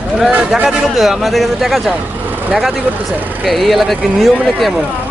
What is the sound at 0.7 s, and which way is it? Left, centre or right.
Speech, centre.